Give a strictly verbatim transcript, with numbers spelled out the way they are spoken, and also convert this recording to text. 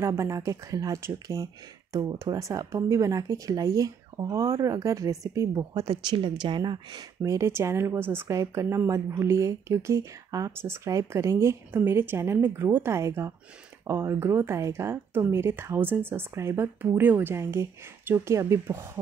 बना के खिला चुके हैं, तो थोड़ा सा अपम भी बना के खिलाइए। और अगर रेसिपी बहुत अच्छी लग जाए ना, मेरे चैनल को सब्सक्राइब करना मत भूलिए, क्योंकि आप सब्सक्राइब करेंगे तो मेरे चैनल में ग्रोथ आएगा और ग्रोथ आएगा तो मेरे थाउजेंड सब्सक्राइबर पूरे हो जाएंगे, जो कि अभी बहुत।